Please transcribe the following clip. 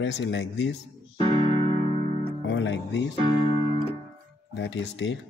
Press it like this or like this, that is stick.